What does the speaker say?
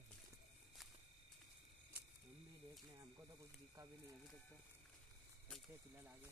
हम भी देखने, हमको तो कुछ दिखा भी नहीं अभी तक, तो चलते फिलहाल आगे।